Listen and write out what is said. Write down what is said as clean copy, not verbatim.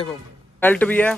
देखो बेल्ट भी है।